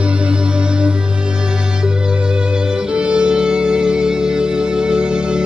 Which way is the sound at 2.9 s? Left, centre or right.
Right.